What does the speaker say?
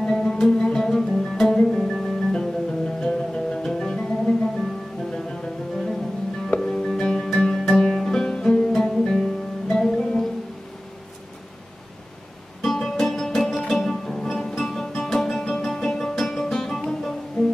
(no speech)